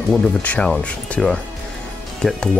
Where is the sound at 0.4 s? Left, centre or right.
Left.